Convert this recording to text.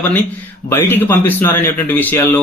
ని బయటికి పంపిస్తున్నారనేటువంటి విషయాల్లో.